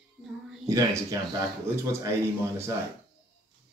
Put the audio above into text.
9. You don't need to count backwards. What's 80 minus 8?